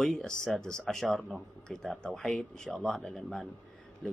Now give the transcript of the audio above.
As-Sadis Ashar ក្នុង kitab Tauhid អ៊ីនសាអល់ឡោះ ដែលបានលើក